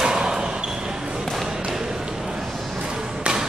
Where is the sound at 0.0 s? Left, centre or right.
Centre.